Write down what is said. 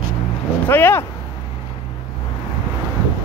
So yeah.